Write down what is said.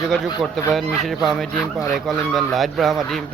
যোগাযোগ করতে পারেন। মিশরি ফার্মে ডিম পারে, কলম্বিয়ান লাইট ব্রাহ্মা ডিম।